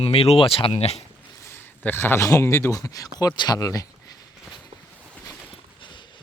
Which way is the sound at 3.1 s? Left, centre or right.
Left.